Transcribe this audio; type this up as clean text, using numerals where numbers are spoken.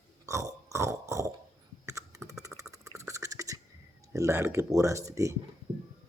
लाडके पोरं असते ते.